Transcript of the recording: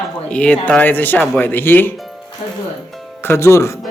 हे तळायचं शाबू आहे. ही खजूर. खजूर.